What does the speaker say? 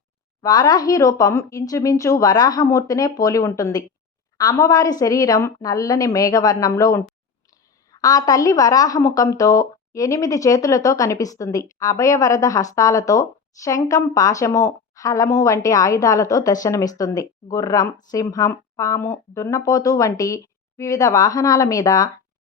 వారాహి రూపం ఇంచుమించు వరాహమూర్తినే పోలి ఉంటుంది. అమ్మవారి శరీరం నల్లని మేఘవర్ణంలో ఉంటుంది. ఆ తల్లి వరాహముఖంతో 8 చేతులతో కనిపిస్తుంది. అభయవరద హస్తాలతో శంఖం, పాశము, హలము వంటి ఆయుధాలతో దర్శనమిస్తుంది. గుర్రం, సింహం, పాము, దున్నపోతు వంటి వివిధ వాహనాల మీద.